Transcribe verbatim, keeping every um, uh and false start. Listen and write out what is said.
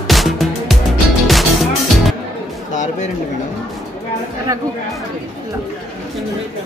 Sir పేరేంటి madam? Raghu.